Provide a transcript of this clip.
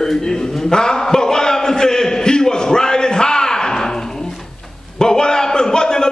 Huh? But what happened to him? He was riding high. But what happened? What did the